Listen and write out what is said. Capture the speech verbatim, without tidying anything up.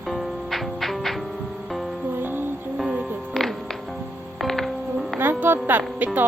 เฮ้ยจะมีอะไรเกิดขึ้น นั้นก็ตัดไปต่อ